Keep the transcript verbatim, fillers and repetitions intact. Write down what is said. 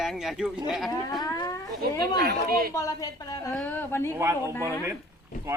งอย่ายุแยง เอ๊ะ อมบอระเพ็ดไปแล้ว เออ วันนี้ เมื่อวาน เขาโดดน้ อมบอระเพ็ด